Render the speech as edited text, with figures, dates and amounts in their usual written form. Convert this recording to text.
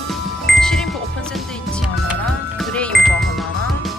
Shrimp open 샌드위치 하나랑 그레이 요거 하나랑.